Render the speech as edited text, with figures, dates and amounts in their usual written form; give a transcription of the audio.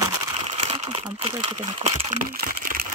조금 안 부서지게 넣고 싶긴 해.